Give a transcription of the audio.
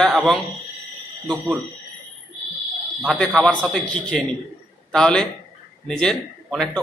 এবং দুপুর ভাতে খাবার সাথে ঘি খেয়ে নিবে, তাহলে নিজের অনেকটা।